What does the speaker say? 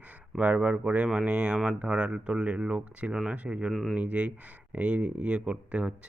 বারবার করে, মানে আমার ধরার তো লোক ছিল না, সেই জন্য নিজেই এই ইয়ে করতে হচ্ছে।